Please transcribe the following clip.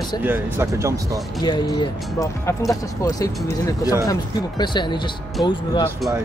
Yeah, it's like a jump start. Yeah. But I think that's just for a safety reason, because sometimes people press it and it just goes without. It just flies.